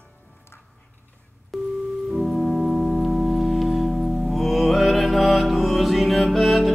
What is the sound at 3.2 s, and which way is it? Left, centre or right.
Music, centre.